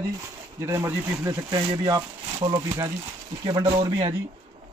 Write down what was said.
जी, जितने मर्जी पीस ले सकते हैं। ये भी आप सोलो पीस है जी, इसके बंडल और भी हैं जी।